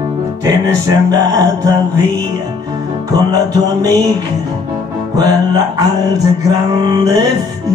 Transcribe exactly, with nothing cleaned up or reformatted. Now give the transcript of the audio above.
Te ne sei andata via con la tua amica, quella alta e grande.